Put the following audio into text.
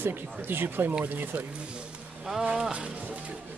Did you play more than you thought you would?